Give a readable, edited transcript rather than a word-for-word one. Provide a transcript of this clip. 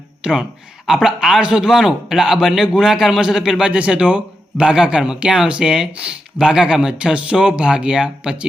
3. આપણે આર શોધવાનો, એટલે આ બંને ગુણાકારમાં છે તો પેલી બાજુ જશે તો ભાગાકારમાં. ક્યાં આવશે? ભાગાકારમાં. 600 ભાગ્યા 25.